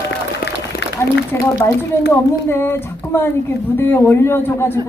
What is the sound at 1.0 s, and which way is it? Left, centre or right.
A man's voice, left.